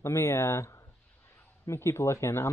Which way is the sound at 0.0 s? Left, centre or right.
Left.